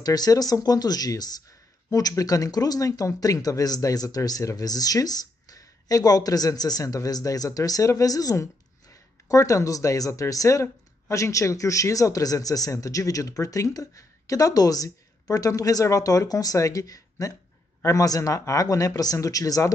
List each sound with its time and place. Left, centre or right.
0.0 s speech: left